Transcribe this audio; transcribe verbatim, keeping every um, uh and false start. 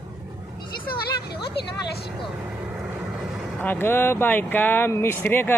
तिची सवय लागली होती ना मला शिकव. अगं बायका मिश्रे.